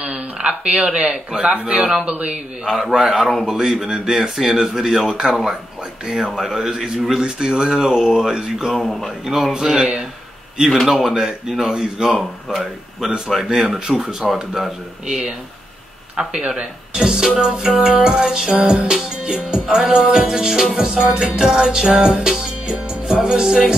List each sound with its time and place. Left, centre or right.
0.0 s a sound: right
1.4 s music: right
2.0 s speech: right
2.6 s music: centre
8.7 s speech: centre
9.2 s music: centre
10.9 s music: centre
14.3 s speech: centre
15.0 s music: right
18.6 s music: right
19.0 s music: centre